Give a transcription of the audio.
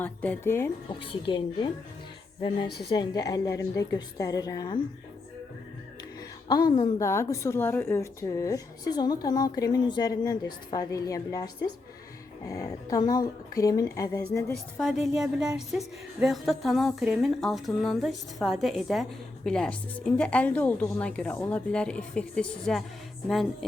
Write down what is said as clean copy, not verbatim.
Maddədir, oksigendir və mən sizə indi əllərimdə göstərirəm. Anında qüsurları örtür. Siz onu tonal kremin üzərindən də istifadə eləyə bilərsiniz. Tonal kremin əvəzinə də istifadə eləyə bilərsiniz və yaxud da tonal kremin altından da istifadə edə bilərsiniz. İndi əldə olduğuna görə ola bilər effekti sizə mən.